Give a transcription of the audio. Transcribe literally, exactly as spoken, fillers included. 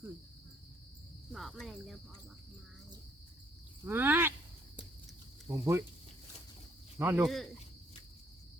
บอกมาเลยเดี๋ยวพอบอกมา ฮะ ผมปุ้ย นอนอยู่ เออ